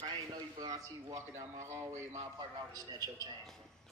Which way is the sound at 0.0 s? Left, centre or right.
Right.